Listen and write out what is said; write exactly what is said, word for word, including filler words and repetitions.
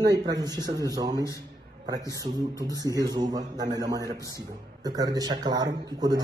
E para a justiça dos homens, para que isso tudo, tudo se resolva da melhor maneira possível. Eu quero deixar claro que quando eu